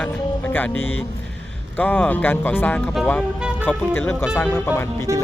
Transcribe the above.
อากาศดี ก็การก่อสร้างเขาบอกว่าเขาเพิ่งจะเริ่มก่อสร้างเมื่อประมาณปีที่